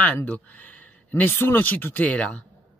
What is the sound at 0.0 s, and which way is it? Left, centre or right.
Speech, left.